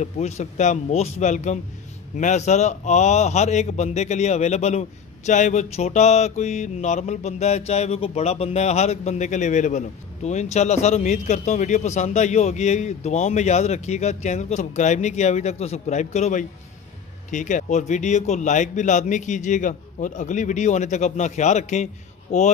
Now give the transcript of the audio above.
पूछ सकता है, मोस्ट welcome. मैं सर हर एक बंदे के लिए अवेलेबल हूँ, चाहे वो छोटा कोई नॉर्मल बंदा है, चाहे वो कोई बड़ा बंदा है, हर एक बंदे के लिए अवेलेबल हूँ। तो इंशाल्लाह सर उम्मीद करता हूँ वीडियो पसंद आई होगी। दुआओं में याद रखिएगा। चैनल को सब्सक्राइब नहीं किया अभी तक तो सब्सक्राइब करो भाई, ठीक है, और वीडियो को लाइक भी लाजमी कीजिएगा। और अगली वीडियो आने तक अपना ख्याल रखें। और।